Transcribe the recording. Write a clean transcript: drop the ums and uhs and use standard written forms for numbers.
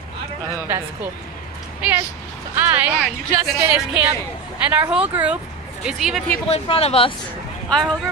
That's cool. Hey guys, so I just finished camp, and our whole group, there's even people in front of us. Our whole group.